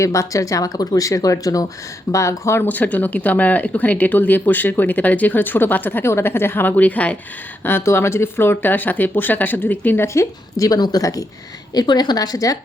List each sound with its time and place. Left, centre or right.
0.0 s speech: left
2.6 s speech: left
7.6 s speech: left
10.8 s a woman's voice: left